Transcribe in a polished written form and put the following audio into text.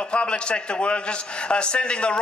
Public sector workers are sending the